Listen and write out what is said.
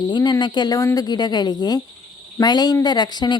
ನನ್ನ ಕೆಲವೊಂದು ಗಿಡಗಳಿಗೆ ಮಳೆಯಿಂದ ರಕ್ಷಣೆ.